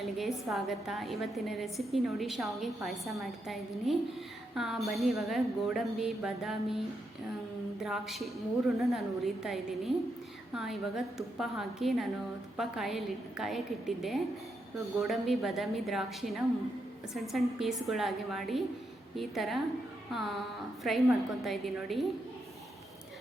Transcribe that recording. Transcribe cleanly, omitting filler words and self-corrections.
ಚಾನಲ್ಗೆ ಸ್ವಾಗತ. ಇವತ್ತಿನ ರೆಸಿಪಿ ನೋಡಿ, ಶಾವಿಗೆ ಪಾಯಸ ಮಾಡ್ತಾಯಿದ್ದೀನಿ. ಬನ್ನಿ, ಇವಾಗ ಗೋಡಂಬಿ, ಬಾದಾಮಿ, ದ್ರಾಕ್ಷಿ ಮೂರನ್ನು ನಾನು ಹುರಿತಾ ಇದ್ದೀನಿ. ಇವಾಗ ತುಪ್ಪ ಹಾಕಿ, ನಾನು ತುಪ್ಪ ಕಾಯಕ್ಕಿಟ್ಟಿದ್ದೆ. ಇವಾಗ ಗೋಡಂಬಿ, ಬಾದಾಮಿ, ದ್ರಾಕ್ಷಿನ ಸಣ್ಣ ಸಣ್ಣ ಪೀಸ್ಗಳಾಗಿ ಮಾಡಿ ಈ ಥರ ಫ್ರೈ ಮಾಡ್ಕೊತಾ ಇದ್ದೀನಿ ನೋಡಿ.